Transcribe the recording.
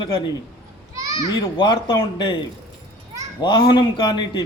కానీ మీరు వాడుతూ ఉండే వాహనం కానీ.